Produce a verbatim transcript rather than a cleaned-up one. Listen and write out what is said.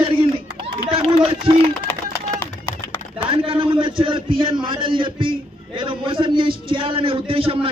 జరిగింది. ఇంతకుముందు వచ్చి దానికన్నా ముందు వచ్చి ఏదో తీయని మాటలు చెప్పి ఏదో మోసం చేసి చేయాలనే ఉద్దేశం.